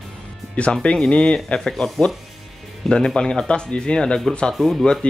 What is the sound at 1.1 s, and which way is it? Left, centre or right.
Speech, left.